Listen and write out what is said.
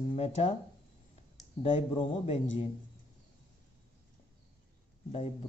Meta dibromobenzene.